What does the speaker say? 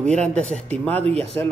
Hubieran desestimado y hacerlo.